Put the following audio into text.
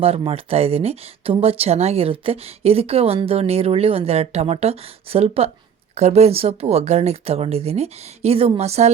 ಮಾಡ್ತಾಯಿದ್ದೀನಿ, ತುಂಬ ಚೆನ್ನಾಗಿರುತ್ತೆ. ಇದಕ್ಕೆ ಒಂದು ನೀರುಳ್ಳಿ, ಒಂದೆರಡು ಟೊಮೊಟೊ, ಸ್ವಲ್ಪ ಕರ್ಬೇವಿನ ಸೊಪ್ಪು ಒಗ್ಗರಣೆಗೆ ತೊಗೊಂಡಿದ್ದೀನಿ. ಇದು ಮಸಾಲೆ.